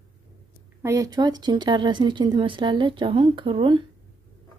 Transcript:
አያችኋት? ይችን ጨረስን። ይችን ትመስላለች። አሁን ክሩን